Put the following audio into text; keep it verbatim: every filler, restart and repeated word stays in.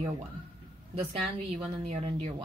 One. The scan be even and near and dear one.